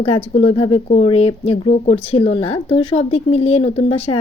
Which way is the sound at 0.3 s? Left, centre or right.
Left.